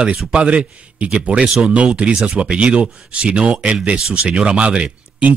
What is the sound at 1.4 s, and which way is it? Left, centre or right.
Speech, centre.